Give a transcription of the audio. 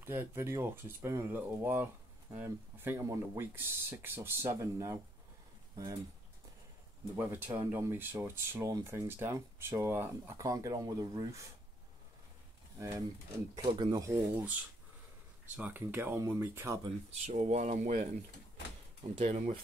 Update video because it's been a little while. I think I'm on to week 6 or 7 now. The weather turned on me, so it's slowing things down. So I can't get on with the roof and plugging the holes so I can get on with my cabin. So while I'm waiting, I'm dealing with